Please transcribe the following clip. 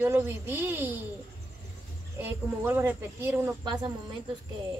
Yo lo viví y como vuelvo a repetir, uno pasa momentos que